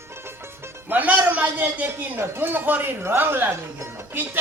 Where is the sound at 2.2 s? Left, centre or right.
Right.